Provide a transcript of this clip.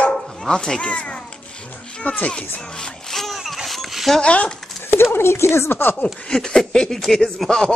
I'll take Gizmo. I'll take Gizmo. No, ow! Don't eat Gizmo! They hate Gizmo.